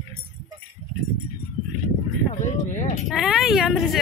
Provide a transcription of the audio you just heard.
வந்துருச்சு.